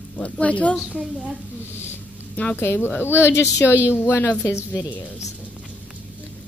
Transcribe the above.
What videos? Okay, we'll just show you one of his videos.